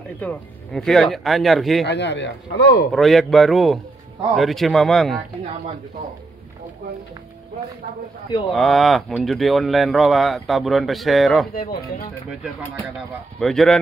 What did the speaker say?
Itu. Èngghi anyar, ghi. Anyar, ya. Halo. Proyek baru dari Cimamang. Kakinya aman, gitu. Ah, mon judi online ro, Pak, taburan pèssè ro. Bâjârân.